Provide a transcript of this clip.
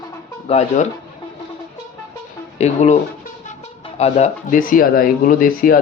গাজর, এগুলো আদা, দেশি আদা, এগুলো দেশি।